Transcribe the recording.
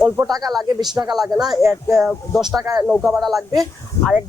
অল্প টাকা লাগে, বেশি টাকা লাগে না, 10 টাকা নৌকা ভাড়া লাগবে। আর এক।